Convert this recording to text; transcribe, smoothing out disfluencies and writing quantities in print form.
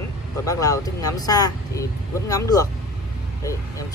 Còn bác nào thích ngắm xa thì vẫn ngắm được. Đây, em.